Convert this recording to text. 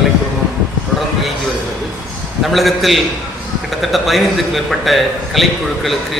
கலைக்குழுமம் தொடர்ந்து இயங்கி வருகிறது. தமிழகத்தில் கிட்டத்தட்ட 15க்கும் மேற்பட்ட கலைக்குழுக்களுக்கு.